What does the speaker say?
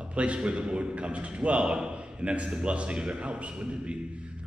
A place where the Lord comes to dwell, and that's the blessing of their house. Wouldn't it be?